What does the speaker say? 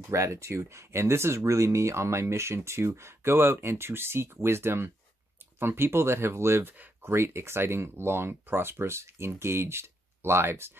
Gratitude. And this is really me on my mission to go out and to seek wisdom from people that have lived great, exciting, long, prosperous, engaged lives.